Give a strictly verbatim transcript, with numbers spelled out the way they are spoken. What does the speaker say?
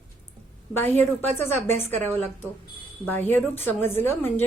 बाह्यरूपाचाच अभ्यास करावा लागतो. बाह्यरूप समजलं म्हणजे.